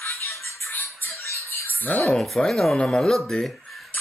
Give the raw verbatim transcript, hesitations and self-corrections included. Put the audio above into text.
No, fajna ona ma lody.